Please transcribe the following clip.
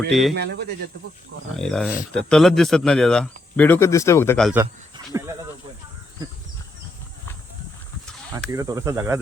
मोठी आहे. आईला तलच दिसत नाही त्याचा, बेडूकच दिसतोय फक्त कालचा. हा, तिकडे थोडासा झगडा.